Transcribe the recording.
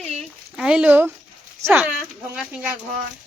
আহিলো চা। ভঙা চিঙা ঘৰ।